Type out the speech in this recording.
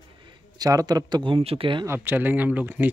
चारों तरफ तो घूम चुके हैं, अब चलेंगे हम लोग नीचे।